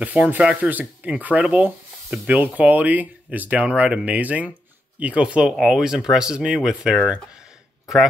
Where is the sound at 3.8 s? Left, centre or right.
Right.